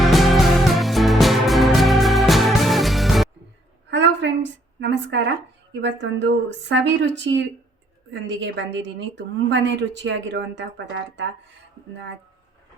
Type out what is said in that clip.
Hello friends, ನಮಸ್ಕಾರ. ಇವತ್ತೊಂದು ಸವಿ ರುಚಿಯೊಂದಿಗೆ ಬಂದಿದ್ದೀನಿ. ತುಂಬಾ ರುಚಿಯಾಗಿರುವಂಥ ಪದಾರ್ಥ.